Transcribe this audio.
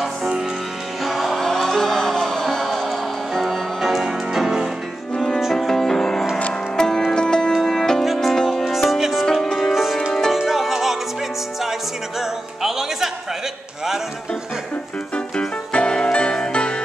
Captain Wallace. Yes, Private Lewis. Do you know how long it's been since I've seen a girl? How long is that, Private? I don't know.